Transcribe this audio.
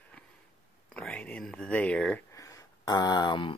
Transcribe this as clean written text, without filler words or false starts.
Right in there.